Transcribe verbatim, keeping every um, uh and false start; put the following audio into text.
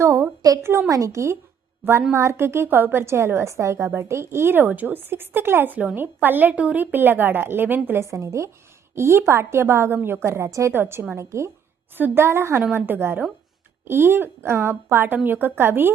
So టెట్లో మనకి one మార్క్కి కవి పరిచయాలు వస్తాయి కాబట్టి ఈరోజు సిక్స్త్ క్లాస్లోని పల్లెటూరి పిల్లగాడ లెవెన్త్ లెసన్ ఇది. ఈ పాఠ్యభాగం యొక్క రచయిత వచ్చి మనకి సుద్దాల హనుమంతు గారు. ఈ పాఠం యొక్క కవి.